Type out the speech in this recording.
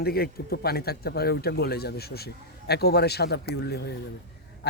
দিকে একটু একটু পানি থাকতে পারে, ওইটা গলে যাবে শোষে, একেবারে সাদা পিউরলি হয়ে যাবে।